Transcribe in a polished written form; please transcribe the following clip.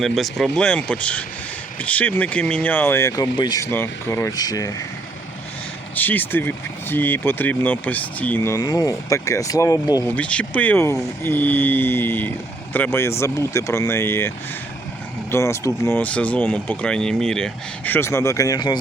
Не без проблем. Підшипники міняли, як обычно. Коротше, чистити її потрібно постійно. Ну, таке, слава Богу, відчепив, і треба і забути про неї до наступного сезону, по крайній мірі. Щось треба, звісно.